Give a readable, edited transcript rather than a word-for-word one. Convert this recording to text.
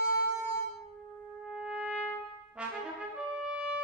(no speech)